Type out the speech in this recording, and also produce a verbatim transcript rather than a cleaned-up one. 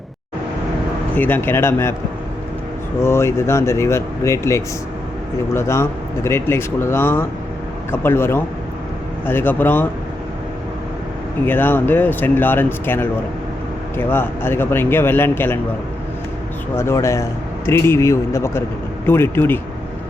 இதுதான் Canada map. So இதுதான் அந்த ரிவர் கிரேட் லேக்ஸ். இதுக்குள்ளே தான், இந்த கிரேட் லேக்ஸ்குள்ளே தான் கப்பல் வரும். அதுக்கப்புறம் இங்கே தான் வந்து send Lawrence canal வரும், ஓகேவா? அதுக்கப்புறம் இங்கே வெள்ளன் கேனல் வரும். ஸோ அதோட three D view இந்த பக்கம் இருக்குது, two D two D.